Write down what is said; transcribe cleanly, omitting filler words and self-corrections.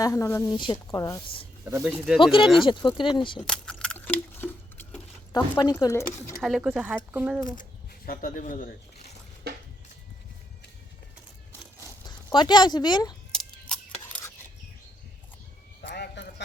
এখন হলো নিষেধ করা আছে। এটা বেশি দিয়ে ফকিরের নিষেধ, ফকিরের নিষেধ। টক পানি করলে খাইলে কোথায় হাত কমে দেবো। 7টা দেবো না তোরে। কয়টা আছে বিল?